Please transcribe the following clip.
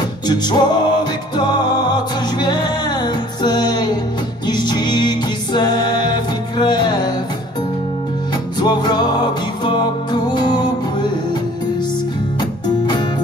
Czy człowiek to coś więcej niż dziki zew i krew, złowrogi wokół błysk?